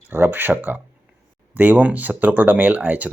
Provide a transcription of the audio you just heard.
റബ്ഷക്ക. ദൈവം ശത്രുക്കളുടെ മേൽ അയച്ചത്.